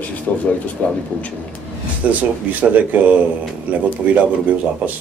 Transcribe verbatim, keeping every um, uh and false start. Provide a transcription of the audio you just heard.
Si z toho vzali to správné poučení. Ten výsledek neodpovídá průběhu zápasu.